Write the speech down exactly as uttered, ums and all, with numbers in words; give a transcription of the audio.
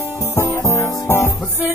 But